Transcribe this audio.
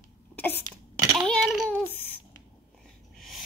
Just animals.